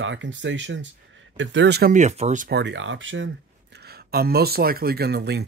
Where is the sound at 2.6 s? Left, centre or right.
Right.